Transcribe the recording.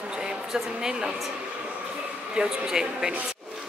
Museum. Of is dat in Nederland? Joods Museum, ik weet niet.